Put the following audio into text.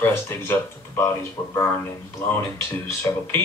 Press digs up that the bodies were burned and blown into several pieces.